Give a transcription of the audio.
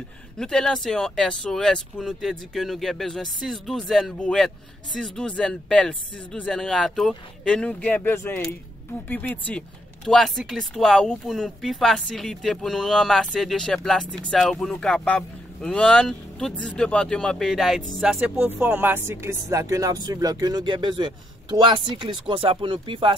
Nou te lanse yon SOS pou nou te di ke nou gen bezwen 6 douzèn bouwèt, 6 douzèn pèl, 6 douzèn rato, e nou gen bezwen pou pi piti 3 siklis 3 wou pou nou pi fasilite pou nou ranmase dechè plastik sa yo pou nou kapab rann tout 10 depatman peyi Dayiti. Sa se pwofòma siklis la ke n ap swiv la, ke nou gen bezwen 3 siklis konsa pou nou pi fasilite.